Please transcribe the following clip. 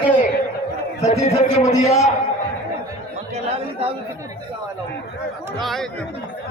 Sachin sir मध्ये या.